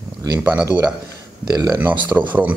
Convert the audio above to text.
L'impanatura del nostro fronte.